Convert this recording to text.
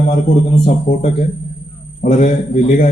കൊടുക്കുന്ന സപ്പോർട്ടൊക്കെ വളരെ വലിയ.